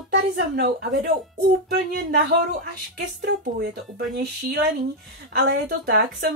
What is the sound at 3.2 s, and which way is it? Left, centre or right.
A woman's voice, right.